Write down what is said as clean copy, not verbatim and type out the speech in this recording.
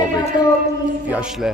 W Jaśle.